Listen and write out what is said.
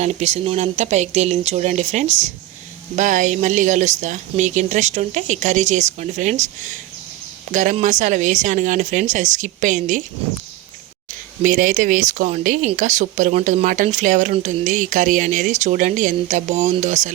అనిపిస్తుంది. నూనె అంతా పైకి తేలింది చూడండి ఫ్రెండ్స్. బాయ్, మళ్ళీ కలుస్తా. మీకు ఇంట్రెస్ట్ ఉంటే ఈ కర్రీ చేసుకోండి ఫ్రెండ్స్. గరం మసాలా వేసాను కానీ ఫ్రెండ్స్ అది స్కిప్ అయింది. మీరైతే వేసుకోండి, ఇంకా సూపర్గా ఉంటుంది. మటన్ ఫ్లేవర్ ఉంటుంది ఈ కర్రీ అనేది. చూడండి ఎంత బాగుందో అసలు.